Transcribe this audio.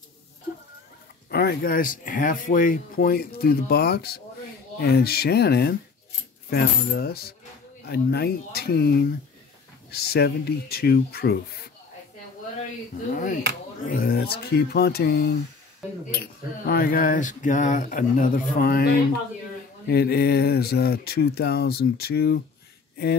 All right, guys, halfway point through the box, and Shannon found us a 1972 proof. All right, let's keep hunting. All right, guys, got another find. It is a 2002.